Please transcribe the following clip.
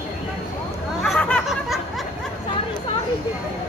Sorry, sorry.